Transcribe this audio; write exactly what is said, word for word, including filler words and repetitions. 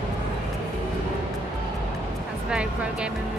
That's a very pro gamer move.